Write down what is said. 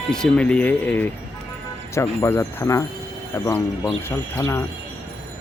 কিছু মিলিয়ে চকবাজার থানা এবং বংশাল থানা।